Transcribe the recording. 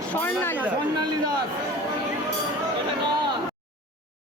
Swarnali. Swarnali Das.